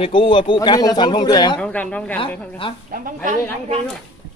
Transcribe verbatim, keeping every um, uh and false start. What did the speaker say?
Cú cú cá phóng sanh không chú em? Không sanh, không sanh, không sanh. Mày đi.